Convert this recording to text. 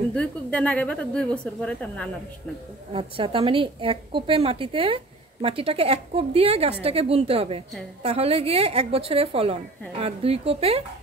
দুই কূপ দিয়ে লাগাইবা তো 2 বছর পরে তার আনারস লাগবে। আচ্ছা, তার মানে এক কোপে মাটিটাকে এক কোপ দিয়ে গাছটাকে বুনতে হবে, তাহলে গিয়ে এক বছরে ফলন। আর দুই কোপে